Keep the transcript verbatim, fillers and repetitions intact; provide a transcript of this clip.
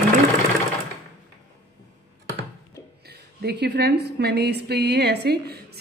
देखिए फ्रेंड्स, मैंने इस पे ये ऐसे।